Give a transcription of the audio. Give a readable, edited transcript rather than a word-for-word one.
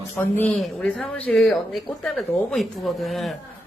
언니, 우리 사무실 언니 꽃 때문에 너무 이쁘거든.